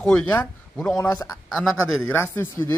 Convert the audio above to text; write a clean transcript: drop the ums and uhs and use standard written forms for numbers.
Qo'ygan. Buni onasi anaqa dedik, российский dedik.